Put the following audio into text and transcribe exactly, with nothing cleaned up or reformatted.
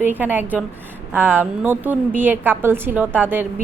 এখানে একজন নতুন বিয়ের কাপল ছিল, তাদের।